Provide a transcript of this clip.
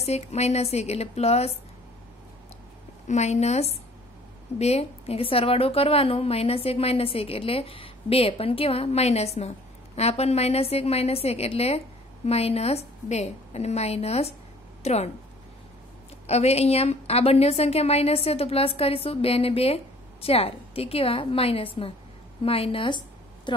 એક માઇનસ એક એટલે પ્લસ માઇનસ બે, કે સરવાળો કરવાનો. માઇનસ એક માઇનસ એક એટલે બે, પણ કેવા? માઇનસમાં. આ પણ માઇનસ એક માઇનસ એક એટલે માઇનસ બે અને માઇનસ ત્રણ. હવે અહીંયા આ બંને સંખ્યા માઇનસ છે તો પ્લસ કરીશું. બે ને બે ચાર, તે કેવા? માઇનસમાં, માઇનસ.